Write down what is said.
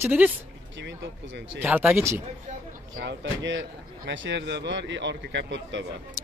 Dedingiz? 2009-yil. Kaltagichi? Kaltagi mana shu yerda bor, и orqa kapotda bor.